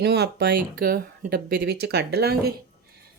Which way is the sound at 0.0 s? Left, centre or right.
Right.